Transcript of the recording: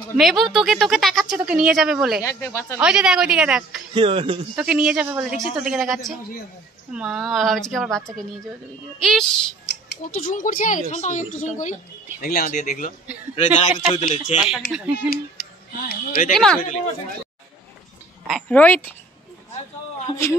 মেহবুব তোকে তোকে তাকাচ্ছে, তোকে নিয়ে যাবে বলে। ওই যে দেখ, ওইদিকে দেখ, তোকে নিয়ে যাবে বলে, দেখছিস তোর দিকে তাকাচ্ছে। মা ভাবছি কি আবার বাচ্চাকে নিয়ে যাবে। ইস কত জুম করছে, আমি একটু জুম করি। দেখলে আমার দিকে দেখলো। রোহিত দাঁড়া, একটা ছবি তুলে দিচ্ছে। রোহিত একটা ছবি তুলে। রোহিত।